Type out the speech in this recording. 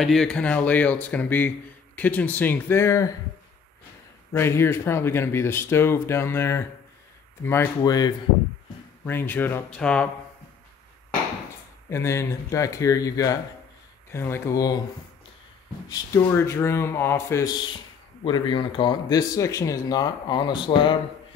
Idea kind of how layout's going to be. Kitchen sink there. Right here is probably going to be the stove down there. The microwave, range hood up top. And then back here you've got kind of like a little storage room, office, whatever you want to call it. This section is not on a slab.